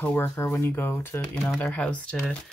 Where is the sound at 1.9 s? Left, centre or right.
Left.